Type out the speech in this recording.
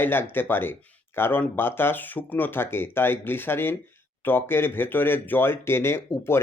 লাগতে পারে, কারণ বাতাস শুকনো থাকে, তাই গ্লিসারিন ত্বকের ভেতরে জল টেনে উপরে।